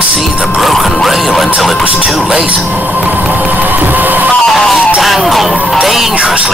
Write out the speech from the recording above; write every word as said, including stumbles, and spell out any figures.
See the broken rail until it was too late. He dangled dangerously.